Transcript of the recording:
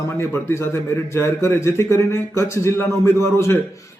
સામાન્ય ભરતી સાથે મેરિટ જાહેર કરે, જેથી કરીને કચ્છ જિલ્લાના ઉમેદવારો છે.